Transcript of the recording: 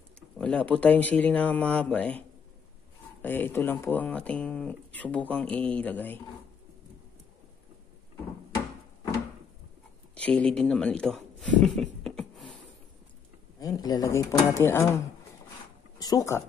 Wala po tayong sili na mahaba eh. Kaya ito lang po ang ating subukang ilagay. Sili din naman ito. Ayun, ilalagay po natin ang suka.